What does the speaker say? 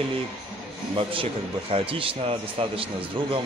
Вообще как бы хаотично достаточно, с другом.